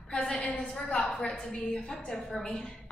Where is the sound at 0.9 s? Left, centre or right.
Left.